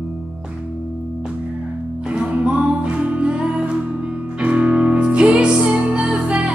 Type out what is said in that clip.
Come on now, with peace in the